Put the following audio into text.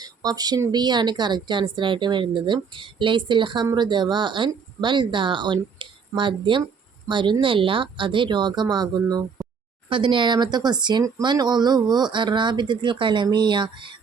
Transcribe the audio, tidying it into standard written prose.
Option B ആണ് correct ആൻസറായിട്ട് വരുന്നത്. ലൈസൽ ഖംറു ദവാഅൻ ബൽ ദാഉൻ. മദ്യം മരുന്നല്ല, അത് രോഗമാകുന്നു. 17-ാമത്തെ ക്വസ്റ്റ്യൻ, മൻ ഉളുവു അറാബിത്തത്തിൽ കലമിയ.